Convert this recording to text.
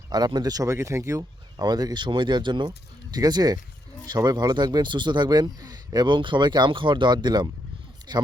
আর আপনাদের সবাইকে thank you আমাদেরকে সময় দেওয়ার জন্য। ঠিক আছে, সবাই ভালো থাকবেন, সুস্থ থাকবেন এবং সবাইকে আম খাওয়ার দাওয়াত দিলাম।